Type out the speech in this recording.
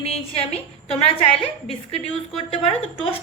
নিয়েছি আমি। তোমরা চাইলে বিস্কিট ইউজ করতে পারো। তো টোস্ট।